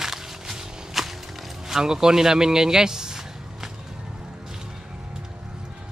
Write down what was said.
Ang kukunin namin ngayon guys.